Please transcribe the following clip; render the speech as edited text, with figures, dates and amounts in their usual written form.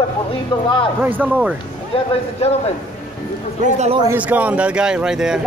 Believe the lie. Praise the Lord. And yet, ladies and gentlemen, praise the Lord, he's gone, that guy right there.